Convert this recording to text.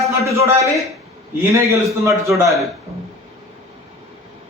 చూడాలి, ఈయనే గెలుస్తున్నట్టు చూడాలి.